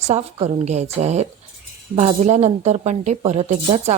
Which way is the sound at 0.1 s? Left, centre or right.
Right.